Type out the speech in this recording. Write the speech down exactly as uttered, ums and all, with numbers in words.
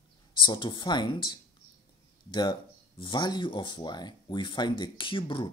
So to find the value of y, we find the cube root.